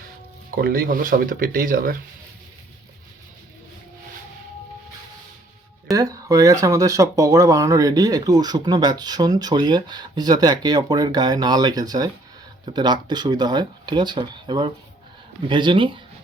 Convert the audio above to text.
করলেই হলো, সবই তো পেটেই যাবে। হয়ে গেছে আমাদের সব পকোড়া বানানো রেডি। একটু শুকনো বেসন ছড়িয়ে যাতে একে অপরের গায়ে না লেগে যায়, যাতে রাখতে সুবিধা হয়, ঠিক আছে? এবার ভেজে নিই।